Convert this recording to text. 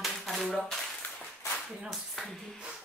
Adoro. Per i nostri iscritti.